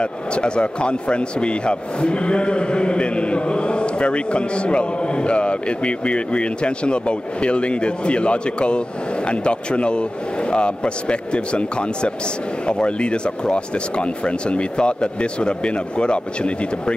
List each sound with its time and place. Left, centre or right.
0.0 s speech: left